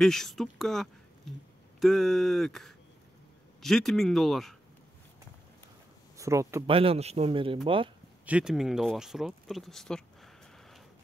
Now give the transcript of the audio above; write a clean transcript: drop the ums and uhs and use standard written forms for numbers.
Беш ступка. Так, 7000 доллар сурап атыптыр. Байланыш номери бар. 7000 доллар сурап атыптыр, достор.